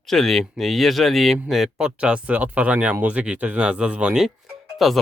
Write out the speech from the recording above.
Czyli jeżeli podczas odtwarzania muzyki ktoś do nas zadzwoni, to